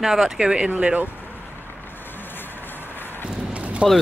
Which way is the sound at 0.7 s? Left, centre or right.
Right.